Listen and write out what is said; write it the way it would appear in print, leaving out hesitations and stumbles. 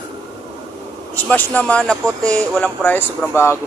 Smash naman na puti, walang price, sobrang bago.